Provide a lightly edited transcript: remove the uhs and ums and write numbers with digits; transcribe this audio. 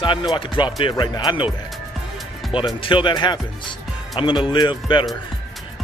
I know I could drop dead right now. I know that. But until that happens, I'm going to live better.